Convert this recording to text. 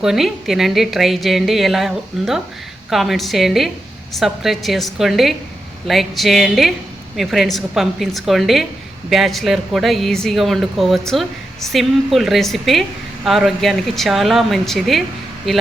కొని తినండి, ట్రై చేయండి. ఎలా ఉందో కామెంట్స్ చేయండి, సబ్స్క్రైబ్ చేసుకోండి, లైక్ చేయండి, మీ ఫ్రెండ్స్కి పంపించుకోండి. బ్యాచిలర్ కూడా ఈజీగా వండుకోవచ్చు. సింపుల్ రెసిపీ, ఆరోగ్యానికి చాలా మంచిది. ఇలా.